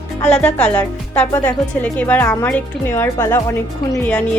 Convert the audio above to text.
আলাদা কালার। তারপর দেখো ছেলেকে এবার আমার একটু নেওয়ার পালা, অনেকক্ষণ রিয়া নিয়ে।